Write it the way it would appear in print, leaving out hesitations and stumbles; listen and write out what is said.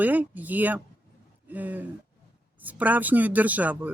є справжньою державою.